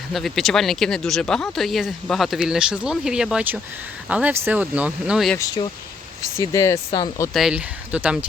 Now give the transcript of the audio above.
Ну, відпочивальників не дуже багато, є багато вільних шезлонгів, я бачу, але все одно. Ну, якщо в Сіде Сан Отель, то там.